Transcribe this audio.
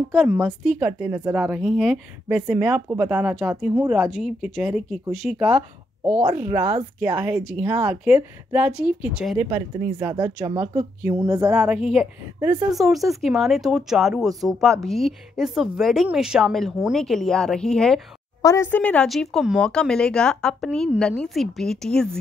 कर मस्ती करते नजर आ रहे हैं। वैसे मैं आपको बताना चाहती हूँ राजीव के चेहरे की खुशी का और राज क्या है। जी हाँ, आखिर राजीव के चेहरे पर इतनी ज़्यादा चमक क्यों नज़र आ रही है? दरअसल सोर्सेज की माने तो चारू असोपा भी इस वेडिंग में शामिल होने के लिए आ रही है और ऐसे में राजीव को मौका मिलेगा अपनी नन्ही सी बेटी।